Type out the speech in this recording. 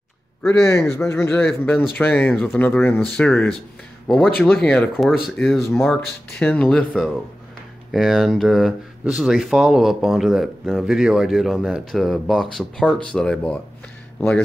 Greetings, Benjamin J. from Ben's Trains with another in the series. Well, what you're looking at, of course, is Mark's Tinlitho. And this is a follow-up onto that video I did on that box of parts that I bought. And like I